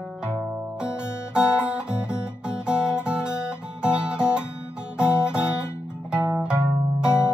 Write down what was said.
(no speech)